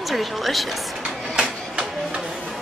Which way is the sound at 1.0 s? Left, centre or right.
Right.